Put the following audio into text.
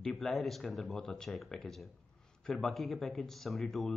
Dplyr इसके अंदर बहुत अच्छा एक पैकेज है। फिर बाकी के package summary tool,